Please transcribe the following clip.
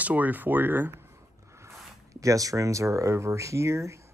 Story foyer. Guest rooms are over here.